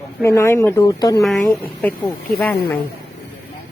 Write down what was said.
แม่น้อยมาดูต้นไม้ไปปลูกที่บ้านใหม่